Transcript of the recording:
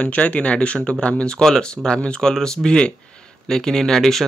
Panchayat in addition to Brahmin scholars. Brahmin scholars भी है, लेकिन in addition.